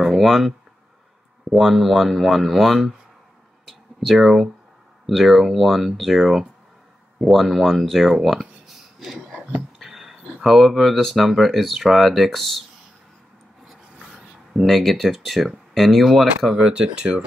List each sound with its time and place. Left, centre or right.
0.0 s speech: centre
3.6 s a sound: centre
5.0 s speech: centre
9.0 s a sound: centre
9.8 s speech: centre
14.1 s speech: centre
16.5 s speech: centre